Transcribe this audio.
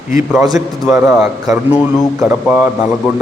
ఈ ప్రాజెక్టు ద్వారా కర్నూలు, కడప, నల్గొండ.